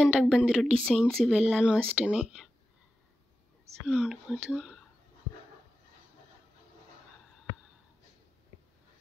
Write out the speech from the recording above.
ರೀಸೆಂಟಾಗಿ ಬಂದಿರೋ ಡಿಸೈನ್ಸ್ ಇವೆಲ್ಲನೂ ಅಷ್ಟೇ. ಸೊ ನೋಡ್ಬೋದು.